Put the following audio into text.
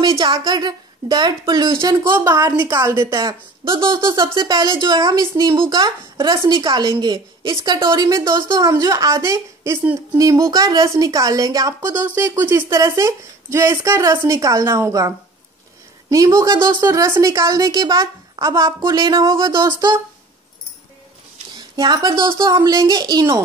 में जाकर dirt pollution को बाहर निकाल देता है। तो दोस्तों सबसे पहले जो है हम इस नींबू का रस निकालेंगे। इस कटोरी में दोस्तों हम जो आधे इस नींबू का रस निकाल लेंगे। आपको दोस्तों ये कुछ इस तरह से जो है इसका रस निकालना होगा। नींबू का दोस्तों रस निकालने के बाद अब आपको लेना होगा दोस्तों, यहाँ पर दोस्तों हम लेंगे इनो।